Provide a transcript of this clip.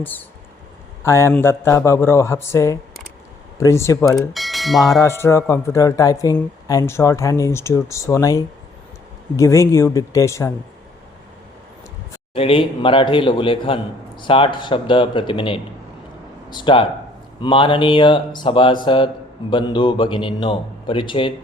I am Datta Baburao Hapse, Principal, Maharashtra Computer Typing and Shorthand Institute, Sonai, giving you dictation. Ready. Marathi लघुलेखन, 60 शब्द प्रतिमिनिट. Start. माननीय सभासद बंधू भगिनींनो, परिच्छेद.